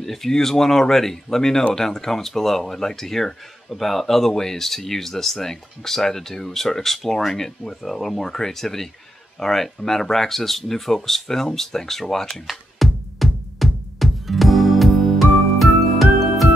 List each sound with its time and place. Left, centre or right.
0.0 s speech: centre
12.4 s music: centre